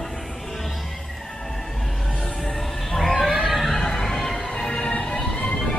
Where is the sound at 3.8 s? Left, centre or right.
Centre.